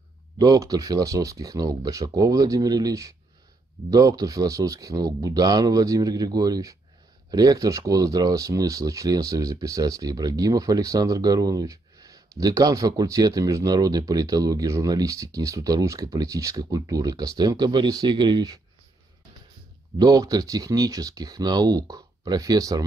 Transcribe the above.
Доктор философских наук Большаков Владимир Ильич, доктор философских наук Буданов Владимир Григорьевич, ректор школы здравого смысла, член Союза писателей Ибрагимов Александр Гарунович, декан факультета международной политологии и журналистики Института русской политической культуры Костенко Борис Игоревич, доктор технических наук, профессор.